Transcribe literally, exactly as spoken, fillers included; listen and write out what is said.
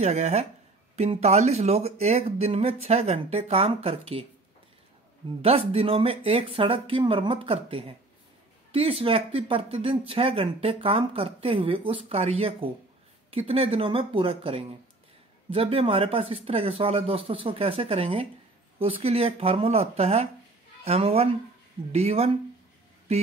दिया गया है पैंतालीस लोग एक दिन में छह घंटे काम करके दस दिनों में एक सड़क की मरम्मत करते हैं। तीस व्यक्ति प्रतिदिन छह घंटे काम करते हुए उस कार्य को कितने दिनों में पूरा करेंगे। जब भी हमारे पास इस तरह के सवाल है दोस्तों, उसको कैसे करेंगे, उसके लिए एक फार्मूला होता है M one D one.